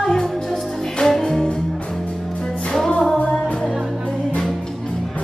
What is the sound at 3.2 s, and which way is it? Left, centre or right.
Music, left.